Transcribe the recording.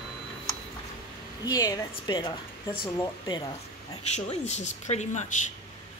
Yeah, that's better. That's a lot better, actually. This is pretty much